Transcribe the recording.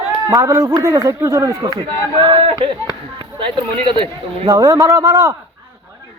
মার্বেলের উপর দিয়ে গেছে, একটু জন্য মিস করছে। তাই তোর মনিটা দে, তোর মনি। যাও, এ মারো মারো।